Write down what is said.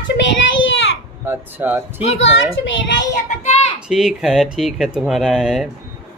मेरा ही है। अच्छा ठीक है, मेरा ही है, पता है। ठीक है ठीक है, तुम्हारा है।